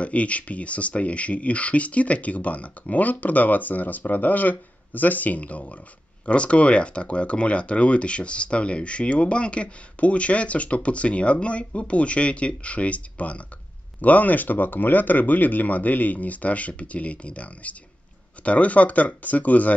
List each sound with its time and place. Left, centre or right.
0.0 s speech: left